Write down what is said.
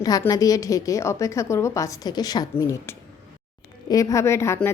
ঢাকনা দিয়ে ঢেকে অপেক্ষা করব 5 থেকে 7 মিনিট। এভাবে ঢাকনা।